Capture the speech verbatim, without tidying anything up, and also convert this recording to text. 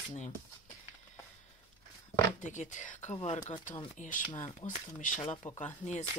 Addig itt kavargatom, és már osztom is a lapokat, nézzük.